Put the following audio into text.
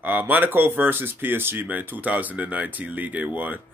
Monaco versus PSG, man, 2019 Ligue 1.